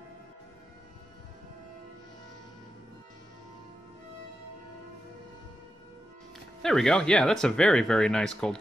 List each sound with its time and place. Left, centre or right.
6.6 s speech: centre